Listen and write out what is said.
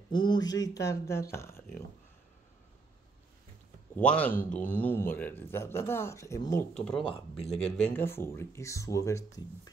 Un ritardatario. Quando un numero è ritardatario è molto probabile che venga fuori il suo vertibile.